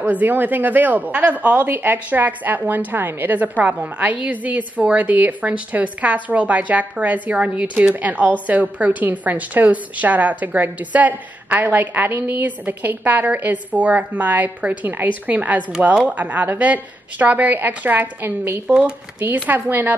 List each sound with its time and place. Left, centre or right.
0.0 s a woman's voice: right
18.7 s a woman's voice: centre